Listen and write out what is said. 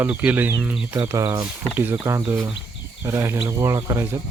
चालू केलं ह्यांनी इथं आता फुटीचं कांदं राहिलेलं गोळा करायचं.